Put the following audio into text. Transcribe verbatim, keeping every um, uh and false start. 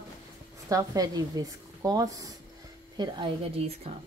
Stuff है जी viscous. फिर आएगा जी इसका।